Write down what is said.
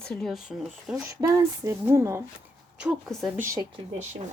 Hatırlıyorsunuzdur. Ben size bunu çok kısa bir şekilde şimdi